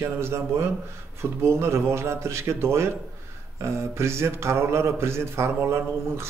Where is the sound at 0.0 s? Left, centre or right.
Right.